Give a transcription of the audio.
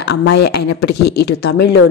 అమ్మాయి అయినప్పటికీ ఇటు తమిళ్లో.